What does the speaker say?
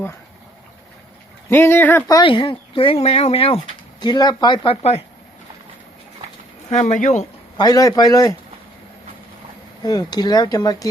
นี่ นี่ ห้ามไป ตัวเองไม่เอา ไม่เอา กินแล้วไป ไป ไป ห้ามมายุ่ง ไปเลย ไปเลย เออ กินแล้วจะมากิน